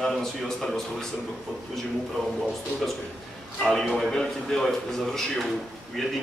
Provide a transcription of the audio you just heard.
Naravno, svi ostali ostali Srbi pod tuđom upravom u Austro-Ugarskoj, ali ovaj veliki deo je završio u Ujedinjenoj.